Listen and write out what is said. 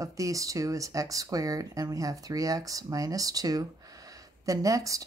of these two is x squared, and we have 3x minus 2. The next